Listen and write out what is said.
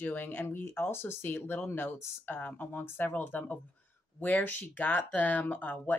Doing. And we also see little notes along several of them of where she got them, what